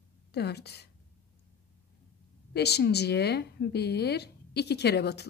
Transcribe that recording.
4. Beşinciye 1, 2 kere batılır.